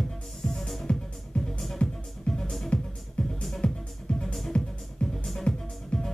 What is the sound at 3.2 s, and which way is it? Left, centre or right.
Music, centre.